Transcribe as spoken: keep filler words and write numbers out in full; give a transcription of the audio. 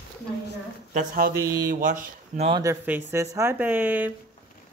That's how they wash, no, their faces. Hi, babe.